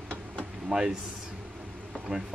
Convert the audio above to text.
Mais, como é que